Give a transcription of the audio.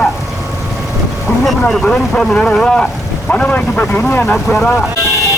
Singampunari Palaniswami நாடகா, மணவாக்கிப்பட்டி Iniya நாச்சியாரா?